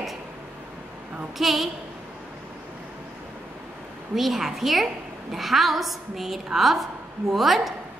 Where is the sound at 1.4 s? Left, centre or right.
Centre.